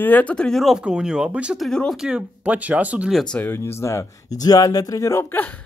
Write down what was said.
И эта тренировка у нее. Обычно тренировки по часу длятся, я не знаю. Идеальная тренировка.